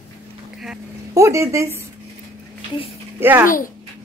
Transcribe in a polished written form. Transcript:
Who did this? This Yeah. Me.